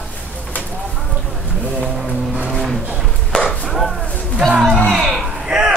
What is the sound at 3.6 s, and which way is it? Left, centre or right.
Chopping, centre.